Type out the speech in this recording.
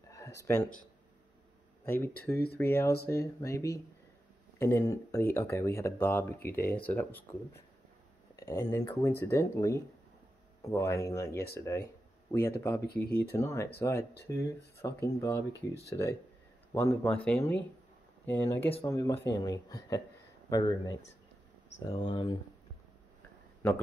I spent maybe 2-3 hours there, maybe. And then, we had a barbecue there, so that was good. And then coincidentally, well, I only learned yesterday, we had the barbecue here tonight. So I had two fucking barbecues today. One with my family, and I guess one with my family, my roommates. So, not